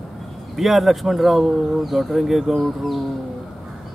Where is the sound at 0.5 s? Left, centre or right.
Centre.